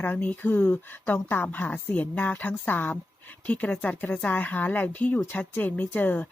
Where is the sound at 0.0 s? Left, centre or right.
Left.